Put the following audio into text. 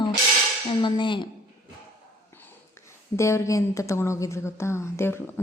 ನಾನು ಮೊನ್ನೆ ದೇವ್ರಿಗೆ ಅಂತ ತೊಗೊಂಡೋಗಿದ್ವಿ ಗೊತ್ತಾ, ದೇವ್ರು.